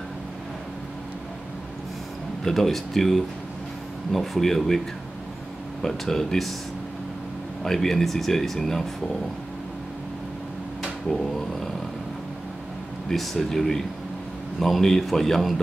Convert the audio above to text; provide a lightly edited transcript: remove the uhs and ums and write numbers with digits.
The dog is still not fully awake, but this IV anesthesia is enough for this surgery. Normally for young